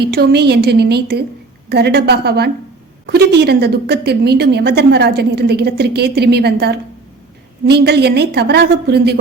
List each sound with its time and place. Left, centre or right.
0.0 s a woman's voice: right